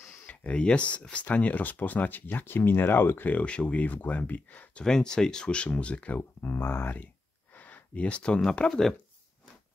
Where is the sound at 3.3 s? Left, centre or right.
Left.